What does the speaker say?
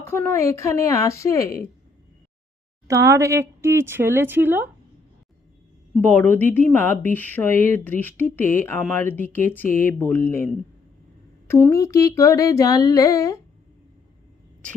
কখনো এখানে আসে? তার একটি ছেলে ছিল। বড় দিদিমা বিস্ময়ের দৃষ্টিতে আমার দিকে চেয়ে বললেন, তুমি কি করে জানলে?